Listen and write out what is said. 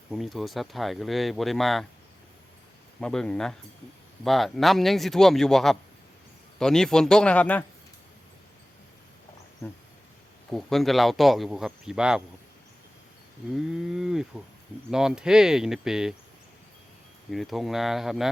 บ่มีโทรศัพท์ถ่ายก็เลยบ่ได้มา มาเบิ่งนะ ว่าน้ำยังสิท่วมอยู่บ่ครับ ตอนนี้ฝนตกนะครับนะ ผู้เพิ่นก็เหลาตอกอยู่ผู้ครับ ผีบ้าผู้ครับ อื้อผู้นอนเท่อยู่ในเป อยู่ในทงนานะครับนะ